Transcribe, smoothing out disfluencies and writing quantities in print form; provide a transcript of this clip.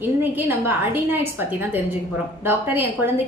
இன்னைக்கு நம்ம அடினாய்ட்ஸ் பத்தி தான் தெரிஞ்சுக்க போறோம். டாக்டர், என் குழந்தைக்கு